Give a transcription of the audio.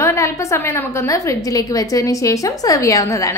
അല്പസമയം നമുക്കൊന്ന് ഫ്രിഡ്ജിലേക്ക് വെച്ചതിന് ശേഷം സെർവ് ചെയ്യാവുന്നതാണ്.